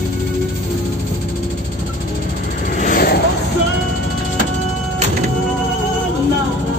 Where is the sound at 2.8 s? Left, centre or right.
Left.